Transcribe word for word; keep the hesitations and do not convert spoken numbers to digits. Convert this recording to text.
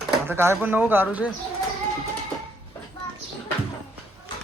आता काय पण नको कारूचे.